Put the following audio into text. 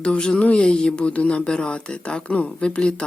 Довжину я її буду набирати, так, ну, виплітати.